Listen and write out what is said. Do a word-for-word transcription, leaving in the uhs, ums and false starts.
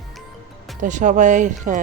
তো সবাই।